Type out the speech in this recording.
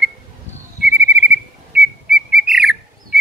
(no speech)